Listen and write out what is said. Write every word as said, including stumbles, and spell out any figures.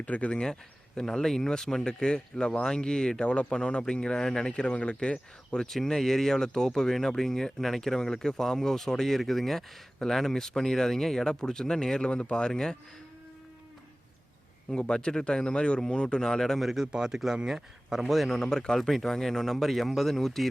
இருக்குதுங்க. இது நல்ல இன்வெஸ்ட்மெண்ட்டுக்கு இல்லை வாங்கி டெவலப் பண்ணணும் அப்படிங்கிற நினைக்கிறவங்களுக்கு, ஒரு சின்ன ஏரியாவில் தோப்பு வேணும் அப்படிங்க நினைக்கிறவங்களுக்கு ஃபார்ம் ஹவுஸோடையே இருக்குதுங்க. இந்த லேண்டை மிஸ் பண்ணிடாதீங்க. இடம் பிடிச்சிருந்தா நேரில் வந்து பாருங்கள். உங்கள் பட்ஜெட்டுக்கு தகுந்த மாதிரி ஒரு மூணு டு நாலு இடம் இருக்குது, பார்த்துக்கலாமுங்க. வரும்போது என்னோடய நம்பருக்கு கால் பண்ணிட்டு வாங்க. என்னோடய நம்பர் எண்பது நூற்றி.